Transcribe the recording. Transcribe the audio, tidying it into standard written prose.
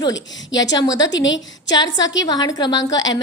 याच्या मदतीने चारचाकी वाहन क्रमांक.